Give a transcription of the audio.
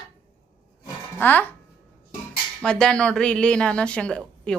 ಹಾಂ, ಮಧ್ಯಾಹ್ನ ನೋಡ್ರಿ ಇಲ್ಲಿ ನಾನು ಶೇಂಗಾ.